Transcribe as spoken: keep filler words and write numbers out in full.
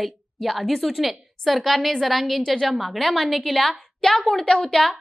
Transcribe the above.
या अधिसूचनेत सरकारने जरांगेंच्या ज्या मागण्या मान्य केल्या त्या कोणत्या होत्या?